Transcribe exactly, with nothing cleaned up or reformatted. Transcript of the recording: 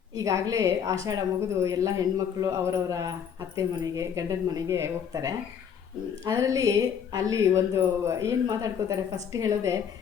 ಈಗಾಗಲೇ ಆಷಾಢ ಮುಗಿದು ಎಲ್ಲ ಹೆಣ್ಮಕ್ಳು ಅವರವರ ಅತ್ತೆ ಮನೆಗೆ, ಗಂಡನ ಮನೆಗೆ ಹೋಗ್ತಾರೆ. ಅದರಲ್ಲಿ ಅಲ್ಲಿ ಒಂದು ಏನು ಮಾತಾಡ್ಕೋತಾರೆ, ಫಸ್ಟ್ ಹೇಳೋದೆ.